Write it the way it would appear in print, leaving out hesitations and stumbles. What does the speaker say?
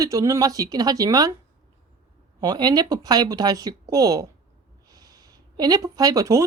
쫓는 맛이 있긴 하지만 NF5도 할 수 있고 NF5가 좋은.